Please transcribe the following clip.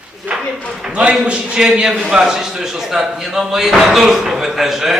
No i musicie mnie wybaczyć, to już ostatnie, no moje nadorstwo w eterze.